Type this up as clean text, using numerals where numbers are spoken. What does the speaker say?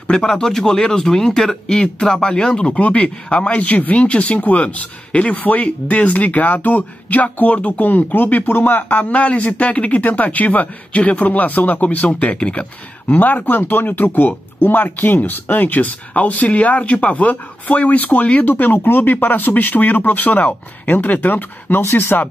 Preparador de goleiros do Inter e trabalhando no clube há mais de 25 anos. Ele foi desligado, de acordo com o clube, por uma análise técnica e tentativa de reformulação na comissão técnica. Marco Antônio Trucco, o Marquinhos, antes auxiliar de Pavan, foi o escolhido pelo clube para substituir o profissional. Entretanto, não se sabe.